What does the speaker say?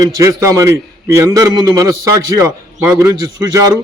మేము చేస్తామని మీ అందరి ముందు మనస్సాక్షిగా మా గురించి చూశారు.